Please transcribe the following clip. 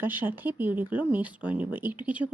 সাথে পিউরিগুলো মিক্স করে নেব। একটু কিছু।